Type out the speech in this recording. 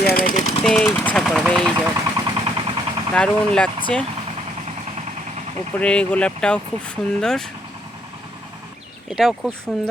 যাবে, দেখতে ইচ্ছা করবে। এই যে দারুণ লাগছে। উপরের এই গোলাপটাও খুব সুন্দর, এটাও খুব সুন্দর।